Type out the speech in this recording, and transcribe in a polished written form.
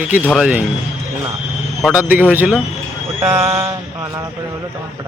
কি ধরা যায়নি? না। কটার দিকে হয়েছিল? ওটা নানা করে হলো তখন।